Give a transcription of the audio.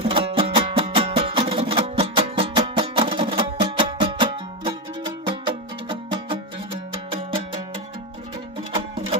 (no speech)